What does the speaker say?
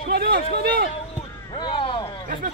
Shko, shko! Bravo!